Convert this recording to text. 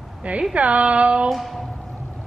There you go.